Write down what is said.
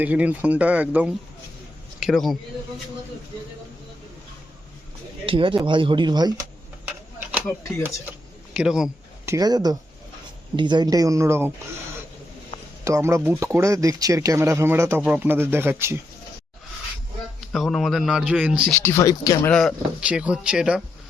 দেখে নিন ফোনটা একদম কীরকম। ঠিক আছে ভাই, হরির ভাই? সব ঠিক আছে। কীরকম, ঠিক আছে তো? ডিজাইনটাই অন্যরকম। তো আমরা বুট করে দেখছি আর ক্যামেরা ফ্যামেরা, তারপর আপনাদের দেখাচ্ছি। এখন আমাদের নার্জো N65 camera check হচ্ছে এটা।